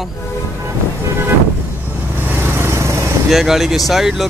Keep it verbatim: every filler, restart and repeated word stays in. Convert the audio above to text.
ये गाड़ी की साइड लुक।